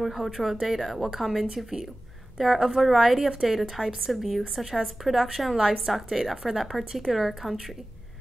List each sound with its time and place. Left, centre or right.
0.0 s a woman's voice: centre
1.5 s a woman's voice: centre
2.3 s a woman's voice: centre
6.8 s speech: centre
7.1 s a woman's voice: centre